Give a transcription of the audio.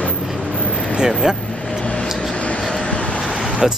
Here we are. Let's